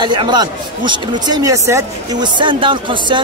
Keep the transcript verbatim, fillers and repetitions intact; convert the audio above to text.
Ali Imran, which Ibn Taymiyyah said he will send down concern.